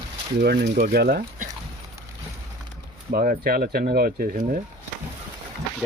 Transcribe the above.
ఇదిగోండి ఇంకో గెల బాగా చాలా చిన్నగా వచ్చేసింది.